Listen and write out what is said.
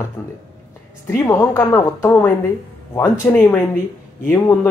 మారుతుంది. స్త్రీ మొహం కన్నా ఉత్తమమైంది, వాంఛనీయమైంది ఏముందో.